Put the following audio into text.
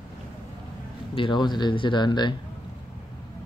Birahon sa dito siya daan day.